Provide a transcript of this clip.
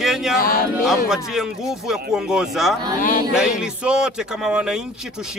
Kenya, ampatie nguvu ya kuongoza, na ili sote kama wananchi.